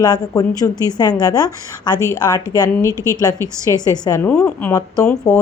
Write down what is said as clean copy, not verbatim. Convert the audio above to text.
లాగా కొంచెం తీసాం కదా, అది వాటికి అన్నిటికీ ఇట్లా ఫిక్స్ చేసేసాను. మొత్తం 4.